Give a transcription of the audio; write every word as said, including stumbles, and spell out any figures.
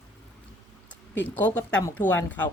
ปิ่นโก๊บกับตำหมกทวนเขา